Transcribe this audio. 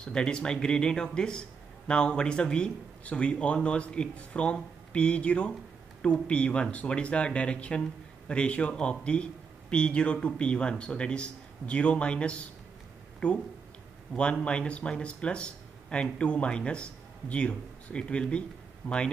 So that is my gradient of this. Now what is the V? So we all know it's from P0 to P1. So what is the direction ratio of the P0 to P1? So that is 0 minus 2, 1 minus minus plus, and 2 minus 0. So it will be minus.